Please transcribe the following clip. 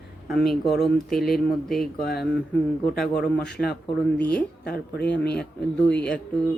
আমি গরম তেলের মধ্যে গোটা গরম মশলা ফোড়ন দিয়ে তারপরে আমি একটু।